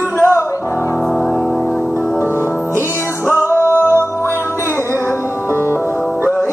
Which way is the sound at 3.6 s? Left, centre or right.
Left.